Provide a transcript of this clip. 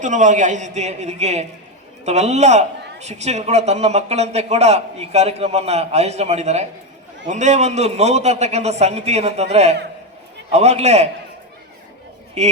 ನೂತನವಾಗಿ ಆಯೋಜಿಸಿ ಇದಕ್ಕೆ ತಾವೆಲ್ಲ ಶಿಕ್ಷಕರು ಕೂಡ ತನ್ನ ಮಕ್ಕಳಂತೆ ಕೂಡ ಈ ಕಾರ್ಯಕ್ರಮವನ್ನ ಆಯೋಜನೆ ಮಾಡಿದ್ದಾರೆ. ಒಂದೇ ಒಂದು ನೋವು ತರ್ತಕ್ಕಂಥ ಸಂಗತಿ ಏನಂತಂದ್ರೆ, ಅವಾಗಲೇ ಈ.